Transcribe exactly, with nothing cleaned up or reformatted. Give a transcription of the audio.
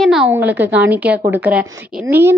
நான் உங்களுக்கு காணிக்கையாக கொடுக்குறேன், என்னையே.